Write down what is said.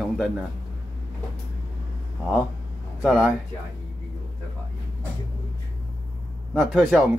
红灯呢。好，再来。加 EV，我再把 EV 剪回去。那特效我们。